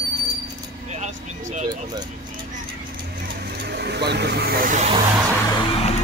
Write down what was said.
It has been turned off. The line doesn't come out.